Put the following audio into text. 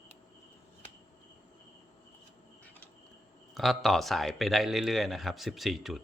ก็ต่อสายไปได้เรื่อยๆนะครับ 14 จุด